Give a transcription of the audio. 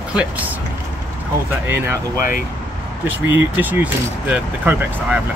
Clips, hold that in out of the way. Just using the Cobex that I have left.